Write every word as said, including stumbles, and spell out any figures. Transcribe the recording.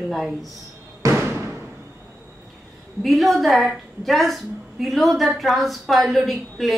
Lies. Below that, just below the transpyloric plane,